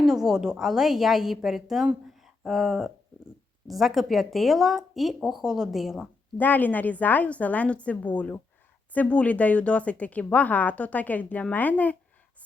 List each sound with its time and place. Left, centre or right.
0.0 s a woman's voice: centre
2.0 s a sound: centre
3.7 s a woman's voice: centre
5.4 s a woman's voice: centre
5.7 s a woman's voice: centre
6.3 s a woman's voice: left